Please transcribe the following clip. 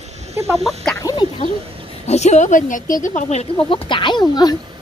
Cái bông bắp cải này trời. Ngày xưa ở bên Nhật kêu cái bông này là cái bông bắp cải không à.